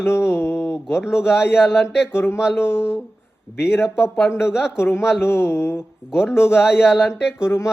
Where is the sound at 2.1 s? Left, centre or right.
Left.